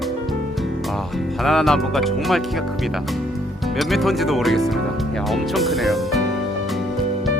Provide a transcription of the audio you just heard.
아, 바나나 나무가 정말 키가 큽니다. 몇 미터인지도 모르겠습니다. 야, 엄청 크네요.